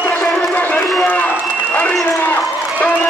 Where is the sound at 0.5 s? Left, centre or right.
Left.